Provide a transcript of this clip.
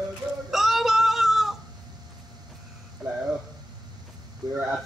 Hello. We are at.